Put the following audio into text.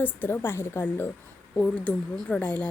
अस्त्र बाहेर काढलं. ओठ दुमडून रडायला.